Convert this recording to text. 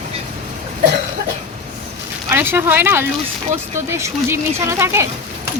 অনেক সময় হয় না লুজ পোস্ততে সুজি মিশানো থাকে।